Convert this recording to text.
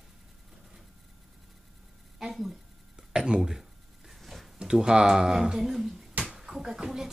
Alt muligt. Alt muligt. Du har Blandt andet min Coca-Cola.